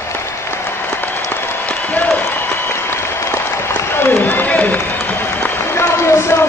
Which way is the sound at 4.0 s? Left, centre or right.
Left.